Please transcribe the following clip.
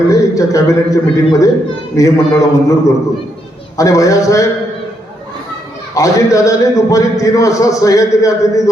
यांच्या कॅबिनेटच्या मिटिंगमध्ये मी हे मंडळ मंजूर करतो. आणि भैयासाहेब, अजितदादांनी दुपारी 3 वाजता सह्याद्री अतिथी.